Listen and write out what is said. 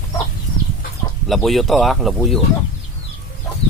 Labuyo to ha, labuyo.